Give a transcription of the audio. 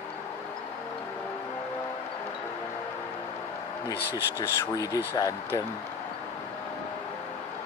This is the Swedish anthem.